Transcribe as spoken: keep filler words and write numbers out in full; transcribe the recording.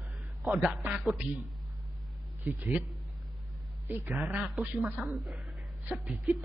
Kok ndak takut digigit? tiga ratus sih masa sedikit.